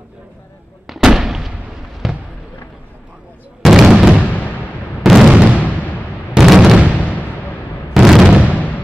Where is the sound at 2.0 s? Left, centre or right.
Centre.